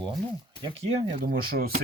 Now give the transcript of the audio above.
Ну, як є, я думаю, що.